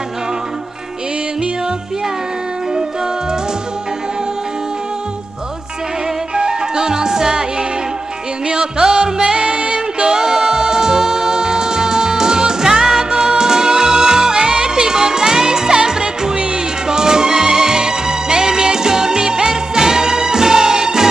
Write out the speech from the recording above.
Il mio pianto, forse tu non sai il mio tormento. T'amo e ti vorrei sempre qui con me, nei miei giorni per sempre.